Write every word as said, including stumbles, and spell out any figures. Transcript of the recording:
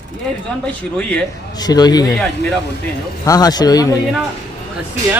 ये रिजवान भाई शिरोही है। शिरोही है, अजमेरा बोलते हैं जो। हाँ हाँ, शिरोही में ये ना खस्सी है।